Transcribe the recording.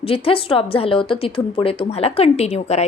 जिथे स्टॉप झालं होतं तिथून पुढे तुम्हाला कंटिन्यू करायचं.